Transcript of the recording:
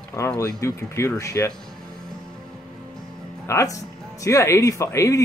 I don't really do computer shit. That's, see that 85,